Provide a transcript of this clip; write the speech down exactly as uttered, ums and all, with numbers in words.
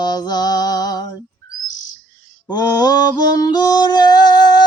যায়। ও বন্ধু রে।